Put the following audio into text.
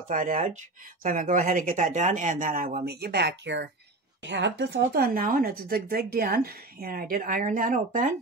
Outside edge. So I'm going to go ahead and get that done, and then I will meet you back here. I have this all done now, and it's zigzagged in, and I did iron that open.